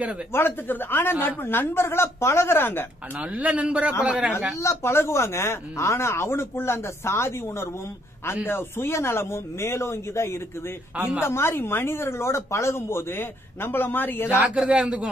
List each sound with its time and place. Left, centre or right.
0.3 s speech: left
3.2 s a man's voice: centre
4.6 s speech: left
14.3 s speech: centre